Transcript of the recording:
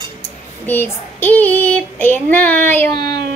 This it! Ayan na, yung